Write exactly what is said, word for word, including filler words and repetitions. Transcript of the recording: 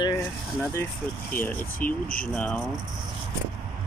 Another fruit here. It's huge now.